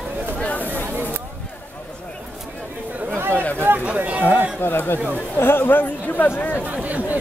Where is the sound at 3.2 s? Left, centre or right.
Right.